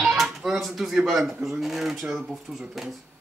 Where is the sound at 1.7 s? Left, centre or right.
Centre.